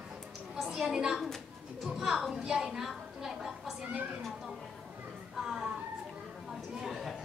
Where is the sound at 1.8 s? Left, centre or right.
Centre.